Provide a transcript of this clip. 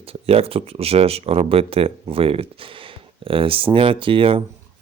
Як тут же ж робити вивід? Снятие.